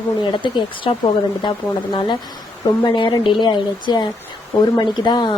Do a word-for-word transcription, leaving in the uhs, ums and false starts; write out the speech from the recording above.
மூணு இடத்துக்கு எக்ஸ்ட்ரா போக வேண்டியதாக போனதுனால ரொம்ப நேரம் டிலே ஆகிடுச்சு. ஒரு மணிக்கு தான்.